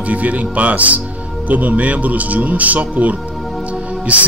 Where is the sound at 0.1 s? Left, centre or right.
Right.